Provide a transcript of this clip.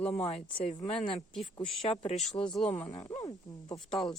Ламається. І в мене пів куща прийшло зломане. Ну, бовталося.